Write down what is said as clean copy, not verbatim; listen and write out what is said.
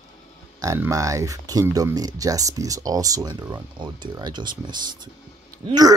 And my kingdom mate Jaspy is also in the run. Oh dear, I just missed.